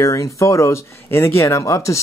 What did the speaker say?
Sharing photos. And again, I'm up to